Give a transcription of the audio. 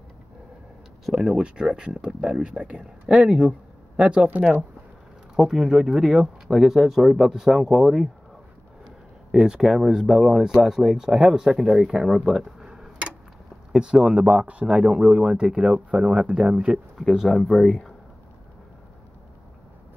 So I know which direction to put the batteries back in. Anywho, that's all for now. Hope you enjoyed the video. Like I said, sorry about the sound quality. This camera is about on its last legs. I have a secondary camera, but it's still in the box, and I don't really want to take it out if I don't have to damage it, because I'm very